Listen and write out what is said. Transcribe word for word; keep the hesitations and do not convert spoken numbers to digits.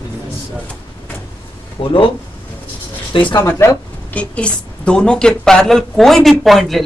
बोलो। तो इसका मतलब कि इस दोनों के पैरेलल कोई भी पॉइंट ले।